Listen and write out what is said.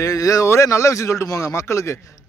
ஒரே நல்ல விஷயம் சொல்லிட்டு போங்க மக்களுக்கு.